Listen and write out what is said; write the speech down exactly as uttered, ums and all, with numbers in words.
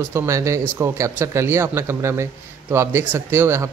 दोस्तों मैंने इसको कैप्चर कर लिया अपना कैमरा में, तो आप देख सकते हो यहाँ।